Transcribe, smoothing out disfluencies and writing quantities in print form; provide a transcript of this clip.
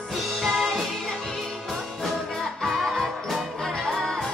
足りないことがあったから。